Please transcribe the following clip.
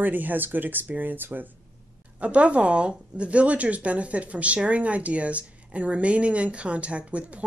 Already has good experience with. Above all, the villagers benefit from sharing ideas and remaining in contact with.